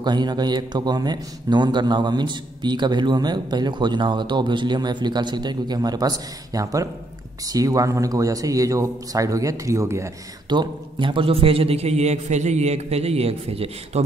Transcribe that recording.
कहीं ना कहीं एक ठो को हमें नोन करना होगा, मीन्स P का वैल्यू हमें पहले खोजना होगा। तो ऑब्वियसली हम F निकाल सकते हैं क्योंकि हमारे पास यहाँ पर C1 होने की वजह से ये जो साइड हो गया 3 हो गया है। तो यहाँ पर जो फेज है देखिए, ये एक फेज है, ये एक फेज है, ये एक फेज है। तो।